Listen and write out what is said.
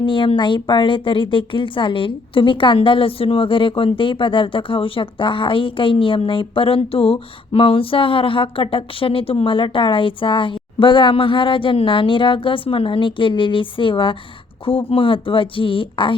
नियम नाही पाळले तरी देखील चालेल. तुम्ही कांदा लसूण वगैरे कोणतेही पदार्थ खाऊ शकता, हाही काही नियम नाही, परंतु मांसाहार हा कटाक्षाने तुम्हाला टाळायचा आहे. बघा, महाराजांना निरागस मनाने केलेली सेवा खूप महत्त्वाची आहे.